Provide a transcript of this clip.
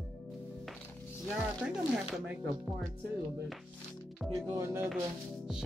Y'all, I think I'm gonna have to make a part two, but here go another.